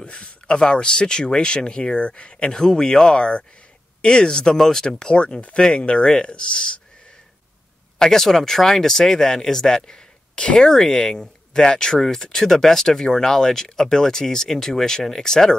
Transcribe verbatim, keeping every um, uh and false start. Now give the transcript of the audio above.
Of our situation here and who we are is the most important thing there is. I guess what I'm trying to say then is that carrying that truth to the best of your knowledge, abilities, intuition, et cetera.